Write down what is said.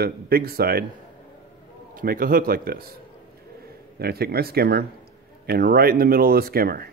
The big side to make a hook like this. Then I take my skimmer and right in the middle of the skimmer.